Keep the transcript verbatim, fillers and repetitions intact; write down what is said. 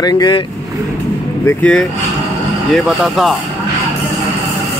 करेंगे। देखिए ये बतासा।